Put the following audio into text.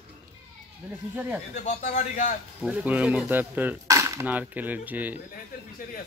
পুকুরের মধ্যে আপনার নারকেলের যে।